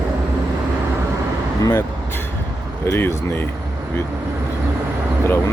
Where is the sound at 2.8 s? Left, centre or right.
Left.